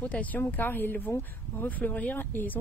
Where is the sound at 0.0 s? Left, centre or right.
Left.